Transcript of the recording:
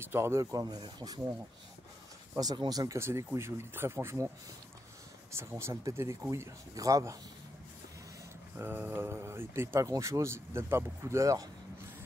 Histoire de quoi, mais franchement, ça commence à me casser les couilles, je vous le dis très franchement. Ça commence à me péter les couilles, grave. Ils payent pas grand chose, ils donnent pas beaucoup d'heures.